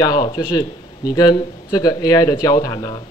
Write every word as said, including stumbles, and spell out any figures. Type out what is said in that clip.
哈，就是你跟这个 A I 的交谈啊。